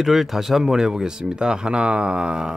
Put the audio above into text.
다시 한번 해보겠습니다. 하나,